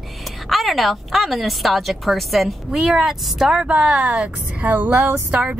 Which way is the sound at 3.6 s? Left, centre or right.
Right.